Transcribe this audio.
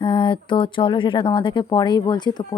তো চলো সেটা তোমাদেরকে পরেই বলছি। তো।